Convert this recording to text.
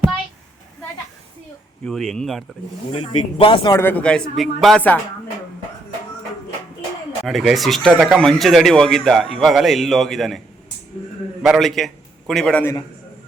Bye, tata, see you. ಇವ್ರು ಹೆಂಗ್ ಆಡ್ತಾರೆ? ಇಲ್ಲಿ ಬಿಗ್ ಬಾಸ್ ನೋಡ್ಬೇಕು ಗೈಸ್, ಬಿಗ್ ಬಾಸ ನೋಡಿ ಗೈಸ್. ಇಷ್ಟ ತಕ ಮಂಚದಡಿ ಹೋಗಿದ್ದ, ಇವಾಗೆಲ್ಲ ಇಲ್ಲಿ ಹೋಗಿದ್ದಾನೆ. ಬರೋಳಿಕೆ ಕುಣಿಬೇಡ ನೀನು.